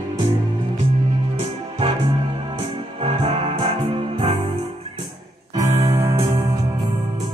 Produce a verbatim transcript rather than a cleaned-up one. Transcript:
(no speech)